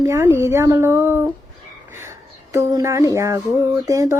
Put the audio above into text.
များနေစရာမလို။ သူနားနေရာကို သင်သွား။